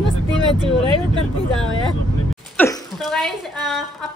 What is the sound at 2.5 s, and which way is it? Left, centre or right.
Speech, centre.